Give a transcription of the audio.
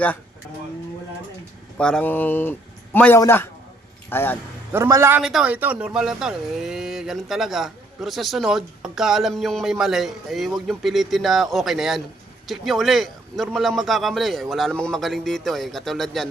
Parang wala na eh. Parang umayaw na. Ayan. Normal lang ito. Ito, normal lang to. Eh, ganun talaga. Pero sa sunod, pagka alam nyong may mali, eh, huwag nyong pilitin na okay na yan. Check nyo uli. Normal lang magkakamali. Eh, wala namang magaling dito eh. Katulad niyan.